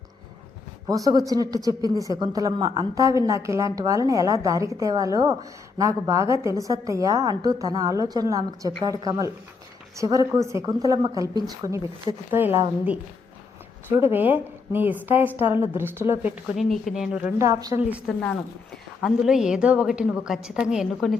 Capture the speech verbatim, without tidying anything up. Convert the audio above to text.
పూసగుచ్చినట్టు చెప్పింది శకుంతలమ్మ. అంతా విన్నాక ఇలాంటి వాళ్ళని ఎలా దారికి తేవాలో నాకు బాగా తెలుసత్తయ్యా అంటూ తన ఆలోచనలు ఆమెకు చెప్పాడు కమల్. చివరకు శకుంతలమ్మ కల్పించుకుని వికసితతో ఇలా ఉంది. చూడవే, నీ ఇష్టాయిష్టాలను దృష్టిలో పెట్టుకుని నీకు నేను రెండు ఆప్షన్లు ఇస్తున్నాను. అందులో ఏదో ఒకటి నువ్వు ఖచ్చితంగా ఎన్నుకొని.